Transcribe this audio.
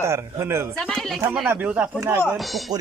होनो। नोंथांमोना बेयाव जाफैनो हागोन पकरि।